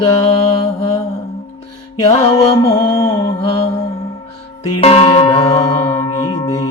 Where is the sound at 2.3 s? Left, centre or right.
Centre.